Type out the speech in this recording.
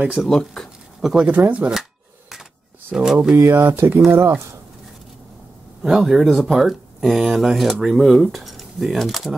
Makes it look like a transmitter. So I will be taking that off. Well, here it is apart, and I have removed the antenna.